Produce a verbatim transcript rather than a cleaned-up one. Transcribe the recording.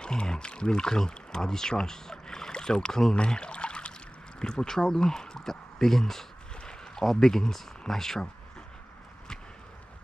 Damn, really clean. All these trouts so clean, man. Beautiful trout, though. Biggins. All biggins. Nice trout.